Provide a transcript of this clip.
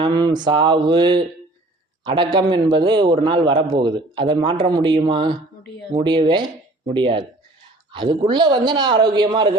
சாவு, அடக்கம் என்பது ஒரு நாள் வரப்போகுது. அதை மாற்ற முடியுமா? முடியவே முடியாது. அதுக்குள்ளே வந்து நான் ஆரோக்கியமாக இருக்க.